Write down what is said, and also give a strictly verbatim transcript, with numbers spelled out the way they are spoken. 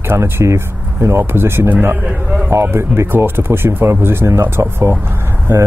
Can achieve, you know, a position in that, or be, be close to pushing for a position in that top four. Uh,